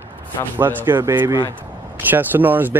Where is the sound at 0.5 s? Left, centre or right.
Right.